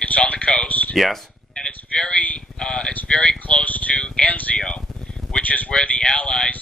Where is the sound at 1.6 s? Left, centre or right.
Left.